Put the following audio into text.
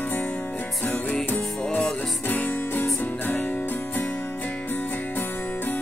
Until we fall asleep tonight.